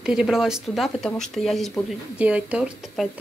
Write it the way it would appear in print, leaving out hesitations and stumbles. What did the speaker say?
Перебралась туда, потому что я здесь буду делать торт, поэтому.